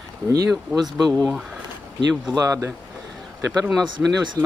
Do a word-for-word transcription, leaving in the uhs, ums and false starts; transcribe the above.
Ні у С Б У, ні в влади. Тепер у нас змінився.